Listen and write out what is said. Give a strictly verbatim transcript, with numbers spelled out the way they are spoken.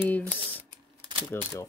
I think those go.